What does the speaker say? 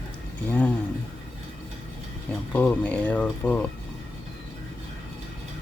Yan. Yan po, may error po.